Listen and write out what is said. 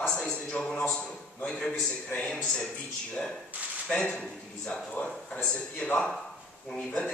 Asta este jobul nostru. Noi trebuie să creăm serviciile pentru utilizator care să fie la un nivel de